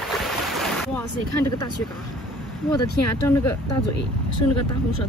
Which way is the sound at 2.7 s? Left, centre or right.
Centre.